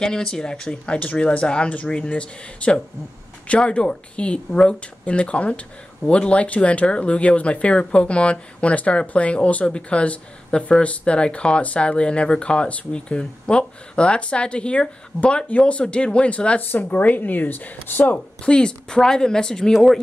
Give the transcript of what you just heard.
Can't even see it, actually. I just realized that. I'm just reading this. So, Jardork, he wrote in the comment, would like to enter. Lugia was my favorite Pokemon when I started playing, also because the first that I caught, sadly, I never caught Suicune. Well, that's sad to hear, but you also did win, so that's some great news. So, please, private message me or